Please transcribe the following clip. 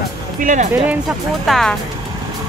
Pila na? Bilhin sa kuta.